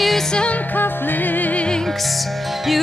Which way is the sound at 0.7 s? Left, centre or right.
Left.